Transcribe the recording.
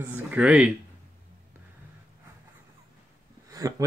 This is great.